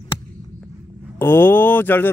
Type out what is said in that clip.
오, 잘.